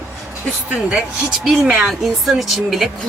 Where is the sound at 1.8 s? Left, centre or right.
Centre.